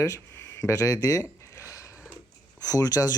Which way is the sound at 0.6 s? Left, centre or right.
Left.